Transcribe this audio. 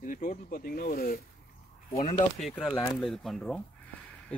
இது டோட்டல் பார்த்தீங்கன்னா ஒரு 1.5 ஏக்கரா லேண்டில் இது பண்ணுறோம்.